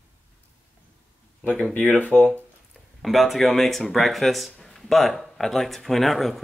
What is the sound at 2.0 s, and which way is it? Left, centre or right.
Speech, left.